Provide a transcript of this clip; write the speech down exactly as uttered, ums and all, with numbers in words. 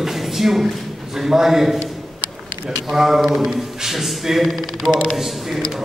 Фахівців займає, як правило, від шести до десяти.